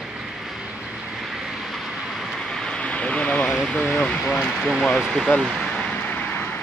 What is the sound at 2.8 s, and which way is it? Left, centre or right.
Vehicle, left.